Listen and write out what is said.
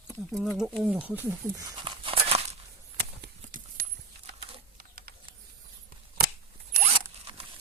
Bunlar da 19 yokmuş.